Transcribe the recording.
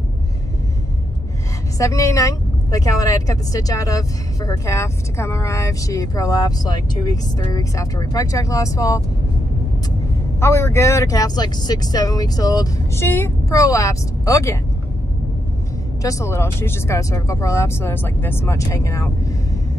789, the cow that I had to cut the stitch out of for her calf to come arrive. She prolapsed like 2 weeks, 3 weeks after we preg checked last fall. Thought we were good. Her calf's like 6, 7 weeks old. She prolapsed again. Just a little. She's just got a cervical prolapse, so there's like this much hanging out.